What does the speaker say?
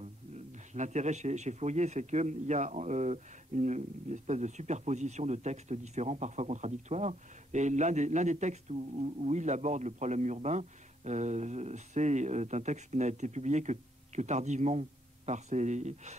L'intérêt chez Fourier, c'est qu'il y a une espèce de superposition de textes différents, parfois contradictoires. Et l'un des textes où il aborde le problème urbain, c'est un texte qui n'a été publié que tardivement par ses